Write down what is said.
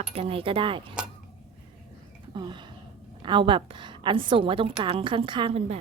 ยังไงก็ได้ เอาแบบอันสูงไว้ตรงกลางข้างๆเป็นแบบ